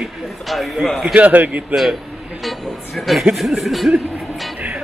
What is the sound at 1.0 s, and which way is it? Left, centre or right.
Speech, right.